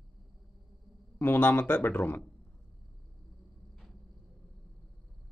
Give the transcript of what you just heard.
മൂന്നാമത്തെ ബെഡ്റൂം.